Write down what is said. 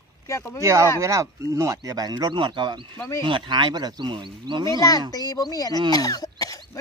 เกี่ยวก็บ่มี เกี่ยวเอาเวลานวดเดี๋ยวบัดนี้รถนวดก็ บ่มี เหือดหายไปแล้วซุมื้อนี้ บ่มีร้านตีบ่มีอะไร อืม